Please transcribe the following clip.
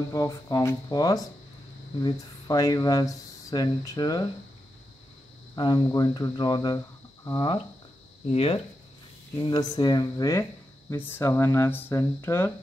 Of compass with 5 as center, I am going to draw the arc here. In the same way, with 7 as center.